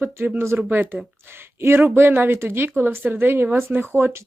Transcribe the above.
потрібно зробити. І роби навіть тоді, коли всередині вас не хочеться.